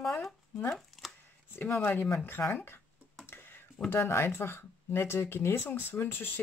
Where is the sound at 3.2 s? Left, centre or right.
Left.